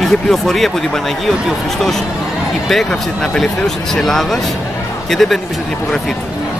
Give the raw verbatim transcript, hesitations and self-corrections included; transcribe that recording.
Είχε πληροφορία από την Παναγία ότι ο Χριστός υπέγραψε την απελευθέρωση της Ελλάδας και δεν παίρνει πίσω την υπογραφή του.